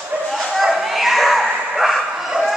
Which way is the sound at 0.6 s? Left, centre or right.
Centre.